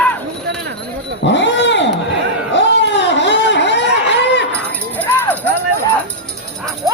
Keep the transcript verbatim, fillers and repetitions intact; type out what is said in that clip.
ఆ! ఆ! ఆ! ఆ! ఆ!